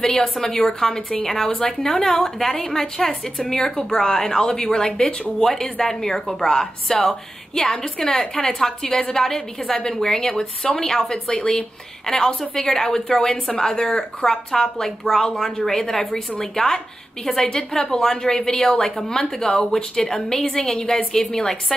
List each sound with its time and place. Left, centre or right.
0.0 s a woman's voice: centre